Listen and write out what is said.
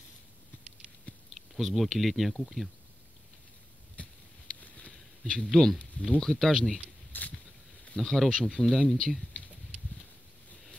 В хозблоке летняя кухня. Значит, дом двухэтажный, на хорошем фундаменте.